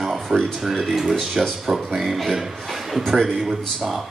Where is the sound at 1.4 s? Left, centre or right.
Centre.